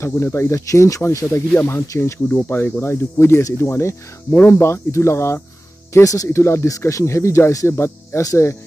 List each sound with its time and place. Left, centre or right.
0.0 s speech: left
2.2 s speech: left